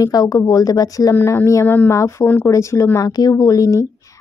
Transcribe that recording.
কাউকে বলতে পারছিলাম না। আমি আমার মা ফোন করেছিল, মাকেও বলিনি।